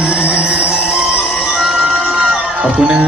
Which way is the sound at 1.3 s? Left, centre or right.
Centre.